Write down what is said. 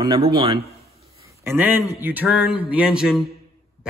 Number one, and then you turn the engine